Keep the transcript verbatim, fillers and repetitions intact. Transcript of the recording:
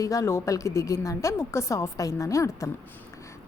లోపలికి దిగిందంటే ముక్క సాఫ్ట్ అయిందని అర్థం.